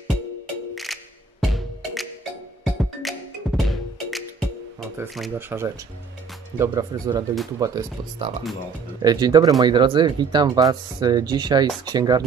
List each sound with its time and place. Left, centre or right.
1.4 s music: centre
4.9 s speech: centre
6.6 s speech: centre